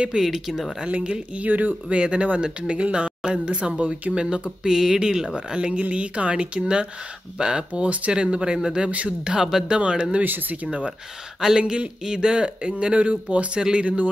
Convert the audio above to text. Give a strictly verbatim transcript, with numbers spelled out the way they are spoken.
പേടിക്കുന്നവർ, അല്ലെങ്കിൽ ഈ ഒരു വേദന വന്നിട്ടുണ്ടെങ്കിൽ നാളെ എന്ത് സംഭവിക്കും എന്നൊക്കെ പേടിയുള്ളവർ, അല്ലെങ്കിൽ ഈ കാണിക്കുന്ന പോസ്ചർ എന്ന് പറയുന്നത് ശുദ്ധ അബദ്ധമാണെന്ന് വിശ്വസിക്കുന്നവർ, അല്ലെങ്കിൽ ഇത് ഇങ്ങനെ ഒരു പോസ്ചറിൽ ഇരുന്നു.